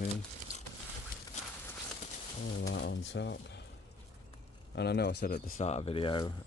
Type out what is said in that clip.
All that on top. And I know I said at the start of the video,